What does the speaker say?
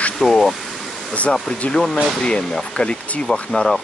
Что за определенное время в коллективах на